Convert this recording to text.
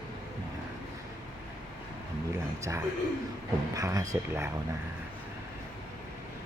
นะ อันนี้หลังจากห่มผ้าเสร็จแล้วนะฮะ